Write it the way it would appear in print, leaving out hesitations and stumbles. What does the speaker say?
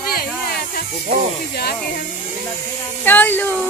चलो।